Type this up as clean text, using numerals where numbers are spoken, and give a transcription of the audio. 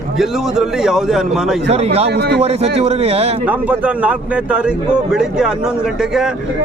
ಗೆಲ್ಲುವುದರಲ್ಲಿ ಯಾವುದೇ ಅನುಮಾನ ಇಲ್ಲ. ಸರ್, ಈಗ ಉಸ್ತುವಾರಿ ಸಚಿವರಿಗೆ ನಾಮಪತ್ರ 4ನೇ ತಾರೀಕು ಬೆಳಿಗ್ಗೆ 11 ಗಂಟೆಗೆ.